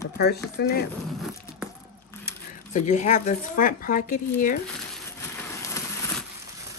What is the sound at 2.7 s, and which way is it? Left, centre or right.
Speech, centre.